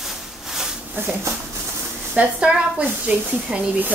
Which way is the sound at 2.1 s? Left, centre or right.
Right.